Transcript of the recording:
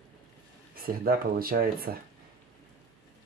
Всегда получается.